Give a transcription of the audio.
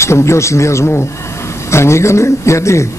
Στον ποιο συνδυασμό ανήκανε, γιατί.